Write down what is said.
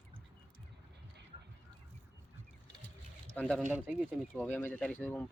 અંધારું અંધારું થઈ ગયું છે મિત્રો. હવે અમે જતા રહીશું રૂમ.